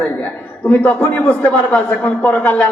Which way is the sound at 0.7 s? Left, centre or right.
Centre.